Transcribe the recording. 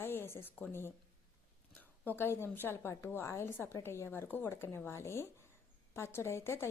వేసేసుకొని ఒక 5 నిమిషాల పాటు ఆయిల్ సపరేట్ అయ్యే వరకు ఉడకనివ్వాలి. పచ్చడి అయితే.